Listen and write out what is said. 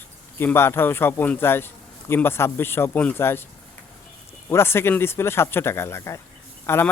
কিংবা 1850 কিংবা 2650, ওরা সেকেন্ড ডিসপ্লে 700 টাকা লাগায়। আর আমার।